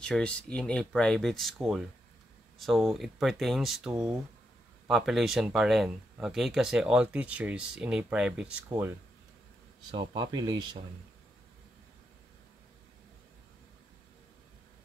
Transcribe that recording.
Teachers in a private school. So, it pertains to population pa rin. Okay? Kasi all teachers in a private school. So, population.